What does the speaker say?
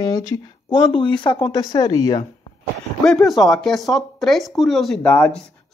Quando isso aconteceria. Bem, pessoal, aqui é só três curiosidades.